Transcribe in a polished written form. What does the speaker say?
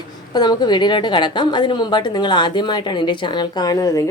അപ്പോൾ നമുക്ക് വീഡിയോയിലോട്ട് കടക്കാം. അതിന് മുമ്പായിട്ട് നിങ്ങൾ ആദ്യമായിട്ടാണ് എന്റെ ചാനൽ കാണുന്നതെങ്കിൽ